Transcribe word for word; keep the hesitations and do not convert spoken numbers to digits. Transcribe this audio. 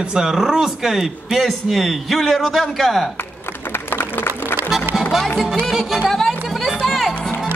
Русской песни Юлия Руденко. Хватит лирики, давайте плясать!